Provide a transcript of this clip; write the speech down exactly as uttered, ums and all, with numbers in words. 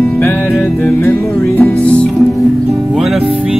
Better than memories. Wanna feel.